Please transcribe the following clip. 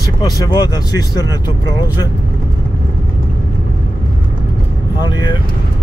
Sipa se voda, cisterne tu prolaze, ali je